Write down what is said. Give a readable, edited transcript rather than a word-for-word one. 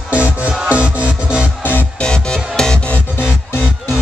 (no speech)